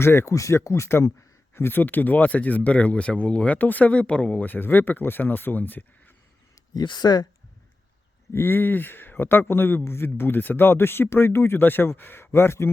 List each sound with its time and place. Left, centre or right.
0.0 s speech: left
6.7 s speech: left
8.3 s speech: left